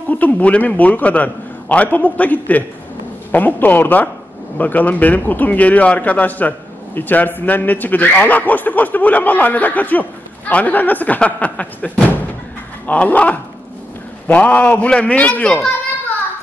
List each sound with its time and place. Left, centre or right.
0.1 s a man's voice: centre